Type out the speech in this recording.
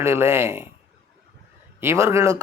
இவர்களுக்கு.